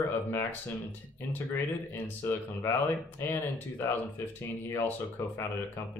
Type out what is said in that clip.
Of Maxim Integrated in Silicon Valley, and in 2015 he also co-founded a company.